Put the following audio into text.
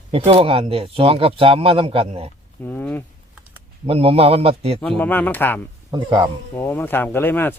นี่คือว่างานเด้2กับ3มานำกันเนี่ย อืม มันบ่มามันมาติด มันบ่มามันขาม มันข้าม โอ้มันขามก็เลยมา